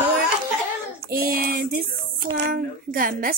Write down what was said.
And this slime got messed.